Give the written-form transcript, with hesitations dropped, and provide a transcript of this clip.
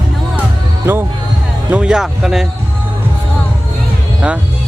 Nub Yaj, koj ne?